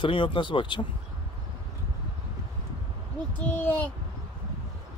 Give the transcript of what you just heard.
Tırın yok, nasıl bakacağım? Bir kere.